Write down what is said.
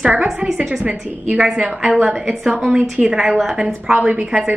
Starbucks Honey Citrus Mint Tea. You guys know I love it. It's the only tea that I love, and it's probably because I